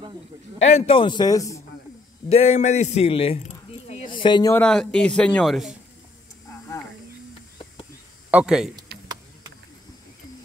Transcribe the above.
Entonces, déjenme decirle, señoras y señores. Ok.